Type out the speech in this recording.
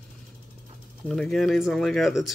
And again, he's only got the